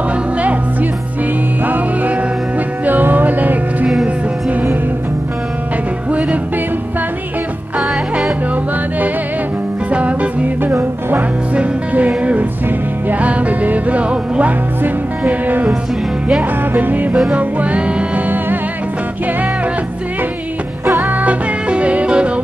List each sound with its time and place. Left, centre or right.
2.8 s music: right
9.8 s music: right
10.6 s music: right
11.5 s music: right
14.8 s music: right
16.7 s music: right
21.0 s music: right